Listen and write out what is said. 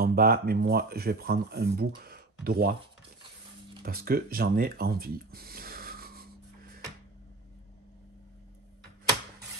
En bas, mais moi, je vais prendre un bout droit parce que j'en ai envie.